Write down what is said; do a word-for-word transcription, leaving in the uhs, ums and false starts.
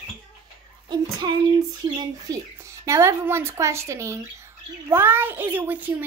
Intends human feet. Now everyone's questioning, why is it with human